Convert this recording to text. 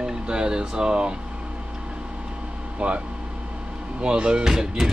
That is like one of those that gives